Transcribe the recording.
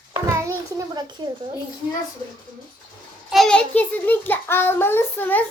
Hemen linkini bırakıyoruz. Linkini nasıl bırakıyoruz? Evet, kesinlikle almalısınız.